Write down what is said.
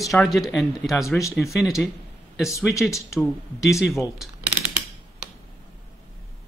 Charged and it has reached infinity, switch it to DC volt.